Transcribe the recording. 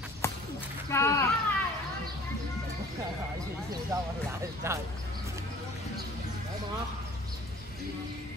Đâu mà lại trời.